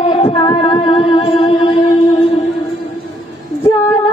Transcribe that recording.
ছাড়ি।